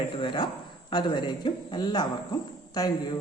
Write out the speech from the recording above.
ആയിട്ട് വരാം. അതുവരേക്കും എല്ലാവർക്കും thank.